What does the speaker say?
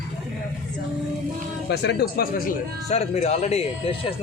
Pesarattu upma special sir, మీరు already taste చేస్తున్నారు.